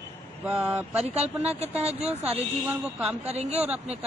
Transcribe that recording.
परिकल्पना के तहत जो सारे जीवन वो काम करेंगे और अपने।